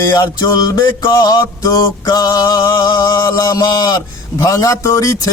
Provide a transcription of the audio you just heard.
আর চলবে কত কাল, আমার ভাঙা তরি।